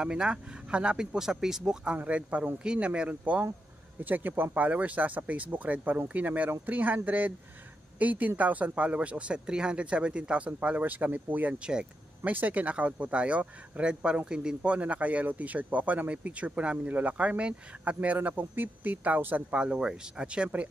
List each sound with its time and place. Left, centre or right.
0.0 s speech: centre
19.6 s speech: centre